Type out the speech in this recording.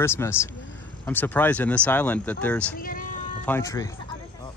Christmas. I'm surprised in this island that there's a pine tree.